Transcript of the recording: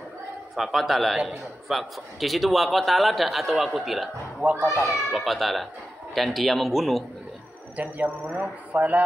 Faqatala. Di situ waqatala atau waqutila? Waqatala. Waqatala. Dan dia membunuh. Dan dia membunuh. Fala.